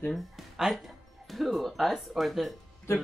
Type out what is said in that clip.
Who, us or the